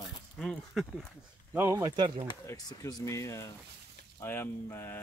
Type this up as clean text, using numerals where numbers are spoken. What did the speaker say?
لا، هم يترجموا. Excuse me, I am.